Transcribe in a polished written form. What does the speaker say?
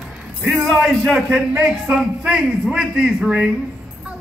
Elijah can make some things with these rings.